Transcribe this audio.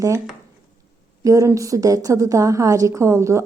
Görüntüsü de tadı da harika oldu.